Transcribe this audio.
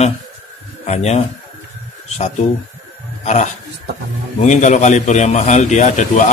Hanya satu arah. Mungkin kalau kalipernya mahal dia ada dua